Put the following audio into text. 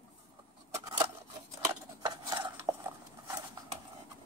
(no speech)